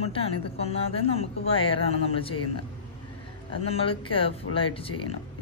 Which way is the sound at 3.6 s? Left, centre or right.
Centre.